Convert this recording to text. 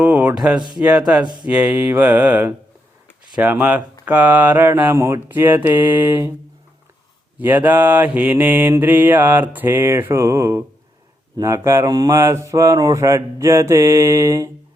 रूढस्य तस्यैव शमः कारणमुच्यते। यदा हीनेन्द्रियार्थेषु न कर्मस्वनुषज्जते।